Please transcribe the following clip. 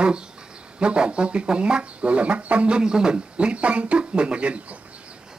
Nó còn có cái con mắt gọi là mắt tâm linh của mình, lấy tâm thức mình mà nhìn.